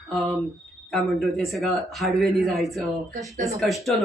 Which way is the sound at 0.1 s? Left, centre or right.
Centre.